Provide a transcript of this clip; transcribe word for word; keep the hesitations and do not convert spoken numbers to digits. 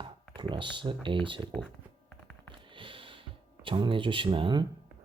플러스 a제곱. 정리해 주시면.